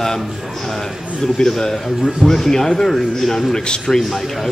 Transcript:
A little bit of a working over, and you know, not an extreme makeover.